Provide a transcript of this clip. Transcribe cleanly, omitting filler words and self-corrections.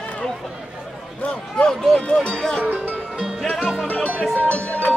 Não, dois, direto. Geral, família, o terceiro, geral.